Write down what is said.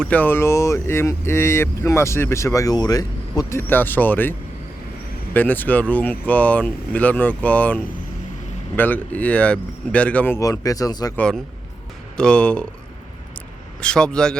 ওটা হলো এই এপ্রিল মাসে বেশিরভাগই ওড়ে প্রতিটা শহরেই। ভেনিস কন, রোম কন, মিলানো কন, বেরগামো কন, পেচান্সা কন, তো সব জায়গায়।